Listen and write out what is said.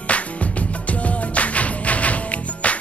Joy.